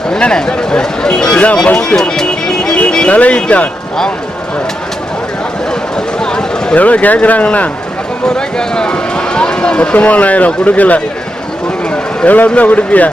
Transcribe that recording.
இல்லைண்ணே. இதான் ஃபஸ்ட்டு தலையிட்டா. எவ்வளோ கேட்குறாங்கண்ணா? 19,000 கொடுக்கல. எவ்வளோ இருந்தால் கொடுப்பியா?